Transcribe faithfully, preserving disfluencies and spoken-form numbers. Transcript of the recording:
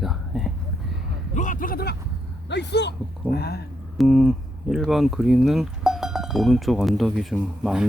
예. 들어가 들어가 들어가. Nice. 그렇고 음, 일 번 그린은 오른쪽 언덕이 좀 마운드.